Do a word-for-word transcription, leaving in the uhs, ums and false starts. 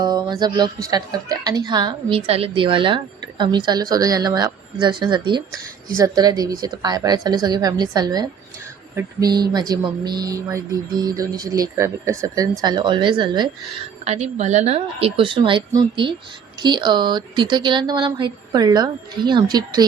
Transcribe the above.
माझा ब्लॉग मी स्टार्ट करते. आणि हा मी चालले देवाला, मी चाललो स्वतः याला मला दर्शनासाठी. जी जत्रा देवीची, तर पाय पाय चालू, सगळी फॅमिली चालू आहे. बट मी, माझी मम्मी, माझी दीदी, दोन्हीची लेकरं बिकरं सगळ्यांनी चालू, ऑलवेज चालू आहे. आणि मला ना एक गोष्ट माहीत नव्हती की तिथं गेल्यानंतर मला माहीत पडलं की आमची ट्रेन.